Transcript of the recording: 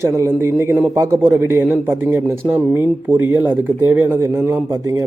சேனல்லேருந்து இன்றைக்கி நம்ம பார்க்க போகிற வீடியோ என்னென்னு பார்த்தீங்க அப்படின்னா மீன் பொரியல். அதுக்கு தேவையானது என்னென்னலாம் பார்த்தீங்க.